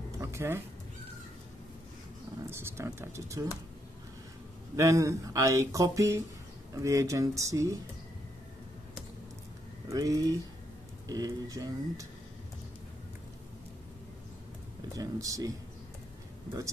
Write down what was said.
Okay, system 32. Then I copy reagentc dot.